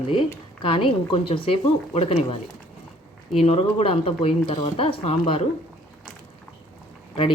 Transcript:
కానీ ఇంకొంచెం సేపు ఉడకనివ్వాలి. ఈ నురగ కూడా అంతా పోయిన తర్వాత సాంబారు రెడీ.